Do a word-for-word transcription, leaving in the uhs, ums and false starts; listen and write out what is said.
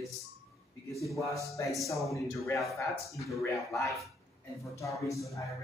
Because it was based on in the real facts in the real life, and for that reason I.